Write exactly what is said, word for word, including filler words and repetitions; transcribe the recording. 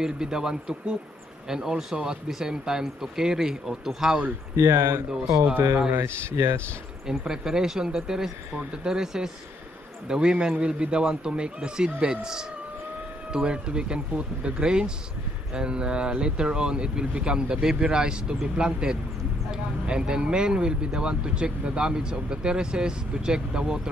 Will be the one to cook and also at the same time to carry or to haul Yeah, all those, uh, all the rice. Rice, yes. In preparation the terrace for the terraces, the women will be the one to make the seed beds to where we can put the grains, and uh, later on it will become the baby rice to be planted. And then men will be the one to check the damage of the terraces, to check the water.